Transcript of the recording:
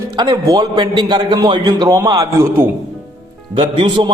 અને wall painting કાર્યક્રમનું આયોજન કરવામાં આવ્યું હતું. ગત દિવસોમાં.